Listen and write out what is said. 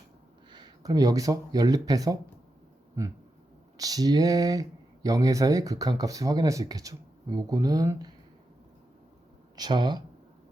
그러면 여기서 연립해서 g의 0에서의 극한값을 확인할 수 있겠죠. 요거는 자.